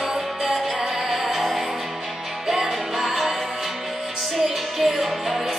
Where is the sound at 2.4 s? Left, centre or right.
Centre.